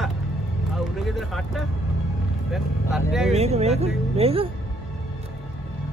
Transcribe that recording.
ආ උඩ ගෙදර කට්ට දැන් තට්ටය. මේක මේක මේක.